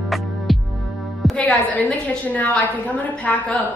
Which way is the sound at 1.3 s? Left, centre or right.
Centre.